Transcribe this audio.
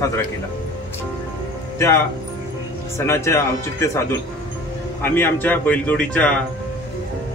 साजरा केला. त्या सणाच्या औचित्य साधून आम्ही आमच्या बैलजोडीच्या.